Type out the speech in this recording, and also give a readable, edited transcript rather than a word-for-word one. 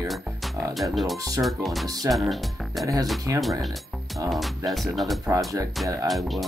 That little circle in the center that has a camera in it. That's another project that I